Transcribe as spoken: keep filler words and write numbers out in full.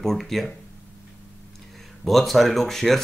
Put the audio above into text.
Report किया। बहुत सारे लोग शेयर।